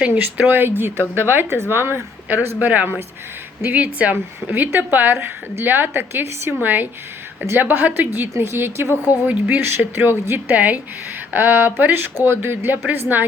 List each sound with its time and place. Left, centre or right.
0.0 s a woman's voice: right
9.2 s speech: right
9.6 s a woman's voice: right